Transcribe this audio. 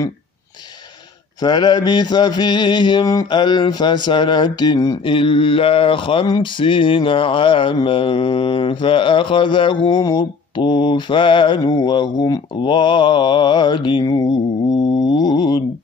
فلبث فيهم 1000 سنة إلا 50 عاما فأخذهم الطوفان وهم ظالمون.